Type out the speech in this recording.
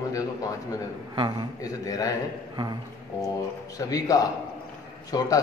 में दे दो, 5 में दे दो, हाँ हाँ, ऐसे दे रहे हैं। हाँ। और सभी का छोटा।